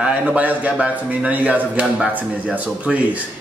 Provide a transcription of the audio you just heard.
Alright, nobody has got back to me. None of you guys have gotten back to me as yet, so please,